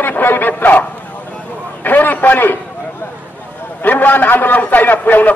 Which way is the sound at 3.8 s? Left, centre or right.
Left.